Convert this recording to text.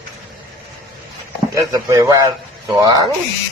แล้วจะไปว่าสอง